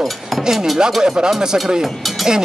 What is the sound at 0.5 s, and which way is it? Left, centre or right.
Speech, centre.